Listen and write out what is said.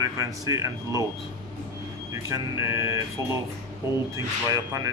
Frequency and load. You can follow all things via panel.